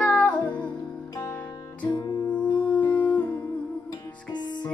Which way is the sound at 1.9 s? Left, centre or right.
Left.